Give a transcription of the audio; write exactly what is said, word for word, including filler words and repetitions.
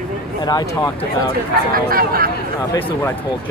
And I talked about how, uh, basically what I told.